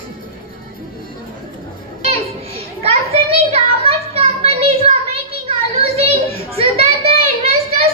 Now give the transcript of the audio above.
Concerning how much companies were making or losing, so that the investors